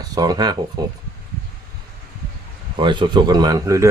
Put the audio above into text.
2566 ขอให้โชคๆ กันมาเรื่อยๆ